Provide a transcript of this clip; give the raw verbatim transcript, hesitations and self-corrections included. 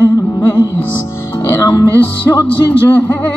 A mess, and I miss your ginger hair.